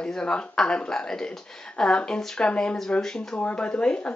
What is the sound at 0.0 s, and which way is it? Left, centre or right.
Speech, centre.